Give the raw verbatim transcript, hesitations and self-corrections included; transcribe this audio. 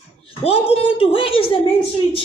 Wonke umuntu, where is the main switch?